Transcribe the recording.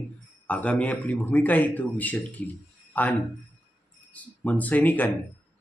आगामी आपली भूमिका इथं विशद केली आणि मनसैनिकांनी.